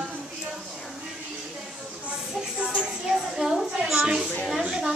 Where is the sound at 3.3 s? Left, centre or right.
Centre.